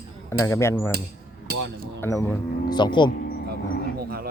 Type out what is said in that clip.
อันนั้นก็แม่นบ่ครับ อันนั้นสองโคม ครับ 16,500